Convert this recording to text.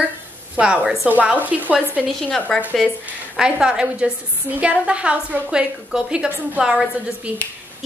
Flowers. So while Kikoa is finishing up breakfast, I thought I would just sneak out of the house real quick, go pick up some flowers. It'll just be